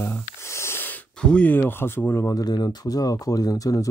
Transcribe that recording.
부의 화수분을 만들어내는 투자 거래 등 저는.